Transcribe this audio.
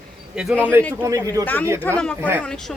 এই জন্য আমরা একটু কমই ভিডিওতে দিয়ে দিলাম। দাম ওঠানামা করে অনেক সময়।